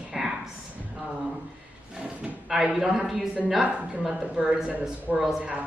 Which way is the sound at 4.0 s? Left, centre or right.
Centre.